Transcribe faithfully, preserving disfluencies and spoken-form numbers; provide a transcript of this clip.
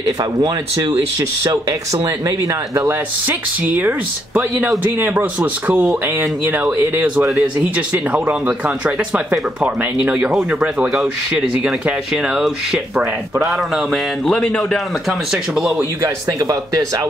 If I wanted to. It's just so excellent. Maybe not the last six years, but you know, Dean Ambrose was cool, and you know, it is what it is. He just didn't hold on to the contract. That's my favorite part, man. You know, you're holding your breath like, oh shit, is he gonna cash in? Oh shit, Brad. But I don't know, man. Let me know down in the comment section below what you guys think about this. I